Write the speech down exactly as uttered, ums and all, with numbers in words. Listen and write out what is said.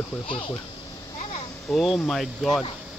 Oh my God.